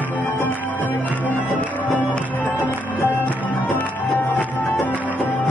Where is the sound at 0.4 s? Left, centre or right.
Left.